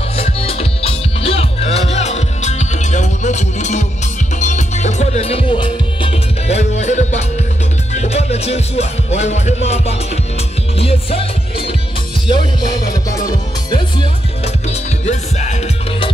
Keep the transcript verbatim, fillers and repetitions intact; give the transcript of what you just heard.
Yɛwɔ no to dodoɔ mu. Wokɔ n'anim a, ɔyɛ ɔhene ba. Wokɔ n'akyi nso a, ɔyɛ ɔhema ba. Yɛsɛ. Hyia wo hema na ne ba no no. Esia. Yɛsɛ.